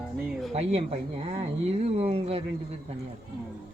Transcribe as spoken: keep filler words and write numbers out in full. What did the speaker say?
நீங்கள் பையன் பையன் இது உங்கள் ரெண்டு பேரும் தனியாக இருக்கும். ம்.